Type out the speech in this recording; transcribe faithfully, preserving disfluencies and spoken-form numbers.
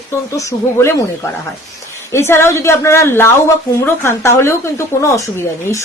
অত্যন্ত শুভ বলে মনে করা হয়। এছাড়াও যদি আপনারা লাউ বা কুমড়ো খান, তাহলেও কিন্তু কোনো অসুবিধা নেই।